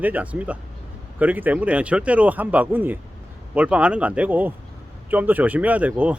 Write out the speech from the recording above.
되지 않습니다. 그렇기 때문에 절대로 한 바구니 몰빵하는 거 안 되고 좀 더 조심해야 되고.